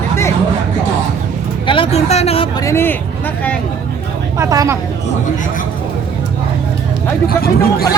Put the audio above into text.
นี่ กำลังตื่นเต้นนะครับประเดี๋ยวนี้นักแข่ง ป้าตามอ่ะ แล้วอยู่กับไอ้หนุ่ม